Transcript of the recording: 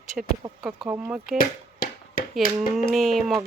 చెట్టుకు ఒక్క కొమ్మకే ఎన్ని మొగ్గ.